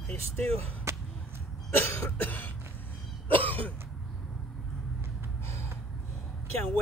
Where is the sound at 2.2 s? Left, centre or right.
Left.